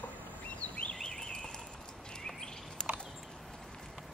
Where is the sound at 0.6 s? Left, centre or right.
Left.